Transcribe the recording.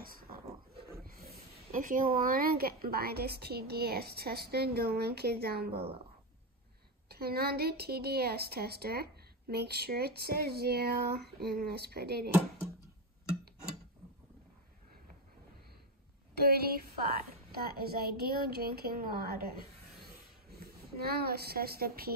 Level. If you want to buy this TDS tester, the link is down below. Turn on the TDS tester, make sure it says 0, and let's put it in. 35. That is ideal drinking water. Now let's test the